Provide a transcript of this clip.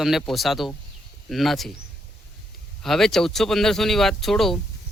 તમને પોસાતો નથી. હવે 1400 1500ની વાત છોડો.